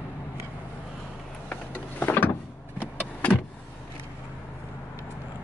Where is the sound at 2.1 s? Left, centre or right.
Left.